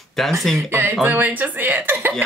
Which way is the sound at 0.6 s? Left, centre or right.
Right.